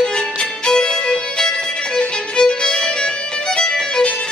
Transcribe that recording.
(no speech)